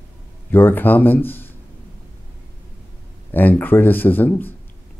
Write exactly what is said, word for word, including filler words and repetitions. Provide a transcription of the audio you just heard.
Your comments and criticisms.